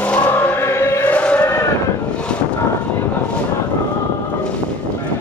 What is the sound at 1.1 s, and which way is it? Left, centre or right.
Chant, centre.